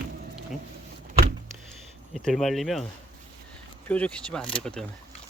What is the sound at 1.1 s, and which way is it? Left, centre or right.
Power windows, right.